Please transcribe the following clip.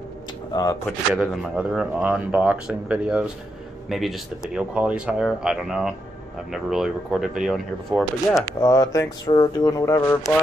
put together than my other unboxing videos. Maybe just the video quality is higher. I don't know. I've never really recorded video in here before. But yeah, thanks for doing whatever. Bye.